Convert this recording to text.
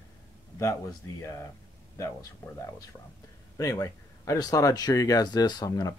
That was where that was from. But anyway, I just thought I'd show you guys this. I'm going to